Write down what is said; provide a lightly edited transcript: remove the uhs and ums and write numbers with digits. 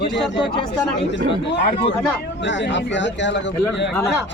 తో చేస్తానని.